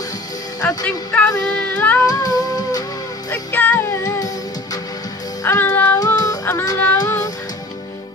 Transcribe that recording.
I think I'm in love again. I'm in love, I'm in love.